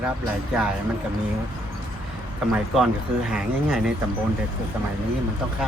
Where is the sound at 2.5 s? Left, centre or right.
Centre.